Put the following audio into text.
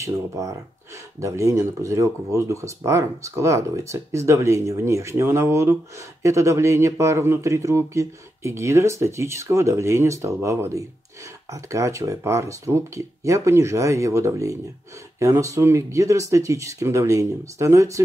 Пара. Давление на пузырек воздуха с паром складывается из давления внешнего на воду, это давление пара внутри трубки, и гидростатического давления столба воды. Откачивая пар из трубки, я понижаю его давление, и оно в сумме гидростатическим давлением становится